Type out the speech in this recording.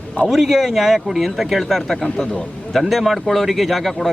ಅವರಿಗೆ ನ್ಯಾಯ ಕೊಡಿ ಅಂತ ಕೇಳ್ತಾ ಇರ್ತಕ್ಕಂಥದ್ದು. ದಂಧೆ ಮಾಡ್ಕೊಳ್ಳೋರಿಗೆ ಜಾಗ ಕೊಡೋ.